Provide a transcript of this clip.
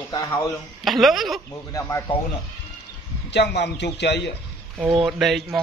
កែហើយ លើក មើលពីអ្នកម៉ែកូនអញ្ចឹងបានជោគជ័យ អូដេកមក។